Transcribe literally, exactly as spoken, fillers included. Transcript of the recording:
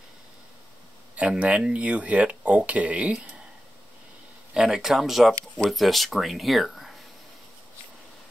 And then you hit OK, and it comes up with this screen here.